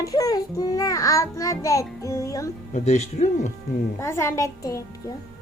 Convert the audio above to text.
Yapıyor, üstüne altına da diyorum. Ha, değiştiriyor mu? Hı. Bazen bet de yapıyor.